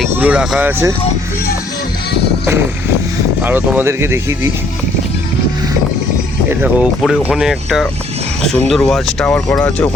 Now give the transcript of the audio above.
এগুলো রাখা আছে, আরও তোমাদেরকে দেখিয়ে দিই। এই দেখো, উপরে ওখানে একটা সুন্দর ওয়াচ টাওয়ার করা আছে।